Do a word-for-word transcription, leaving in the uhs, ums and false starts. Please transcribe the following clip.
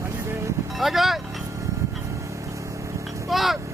On you, Bailey. I got it. Fuck!